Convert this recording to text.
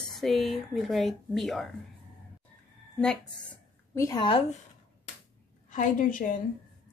Say we write Br. Next, we have hydrogen.